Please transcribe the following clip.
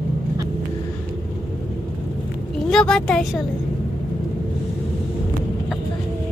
இங்க பார்த்தா சொல்லு.